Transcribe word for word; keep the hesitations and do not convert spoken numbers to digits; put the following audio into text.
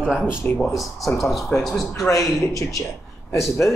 Glamorously what is sometimes referred to as grey literature. And so those